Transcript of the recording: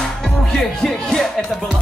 Хе-хе-хе, это было.